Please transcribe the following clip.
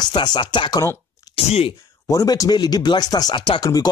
Stars attack no. Tie, wɔn bɛtumi lead Black Stars attack no because.